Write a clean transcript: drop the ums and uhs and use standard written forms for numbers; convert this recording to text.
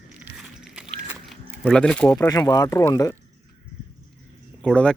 വെള്ളത്തിന് കോർപ്പറേഷൻ വാട്ടറും ഉണ്ട്, കൂടാതെ.